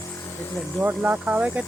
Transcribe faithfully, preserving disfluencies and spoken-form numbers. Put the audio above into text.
એટલે દોઢ લાખ આવે કે.